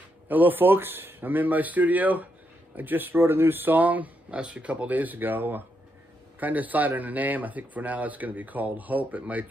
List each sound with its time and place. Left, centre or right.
0.3 s speech: right